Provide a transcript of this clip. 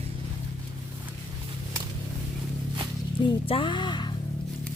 นี่จ้า